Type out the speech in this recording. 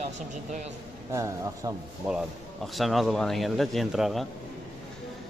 Oqshom Gentra. Ha, oqshom bo'ladi. Oqshom yozilgan ekanlar Gentraga.